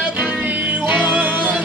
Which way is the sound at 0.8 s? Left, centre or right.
Right.